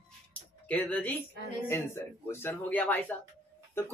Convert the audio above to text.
क्या देता जी? Answer. Question हो गया भाई साहब। तो।